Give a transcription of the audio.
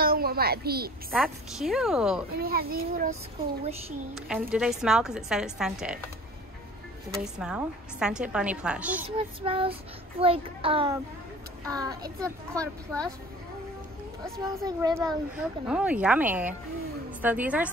Want my peeps. That's cute. And they have these little squishies. And do they smell? Because it said it's scented. Do they smell? Scented bunny plush. This one smells like, it's called a plush. It smells like rainbow and coconut. Oh, yummy. So these are